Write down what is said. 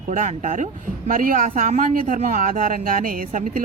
కూడా అంటారు. మరియు ఆ సామాన్య ధర్మం ఆధారంగానే సమితిలో.